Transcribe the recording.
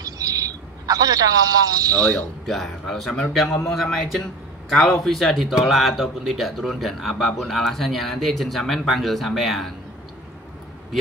Aku sudah ngomong. Oh ya udah, kalau sampean udah ngomong sama agent, kalau visa ditolak ataupun tidak turun dan apapun alasannya, nanti agent sampean panggil sampean.